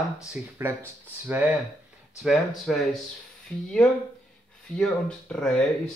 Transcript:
Bleibt 2. 2 und 2 ist 4, 4 und 3 ist